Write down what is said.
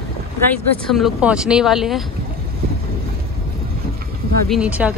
Guys बस हम लोग पहुंचने ही वाले हैं। भाभी नीचे आकर।